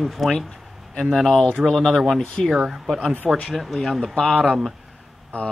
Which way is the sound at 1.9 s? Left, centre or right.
Centre.